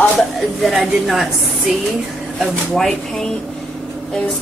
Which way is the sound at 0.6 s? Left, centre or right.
Centre.